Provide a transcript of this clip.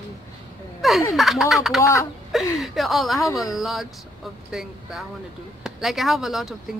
More. Yeah, I have a lot of things that I want to do. Like, I have a lot of things.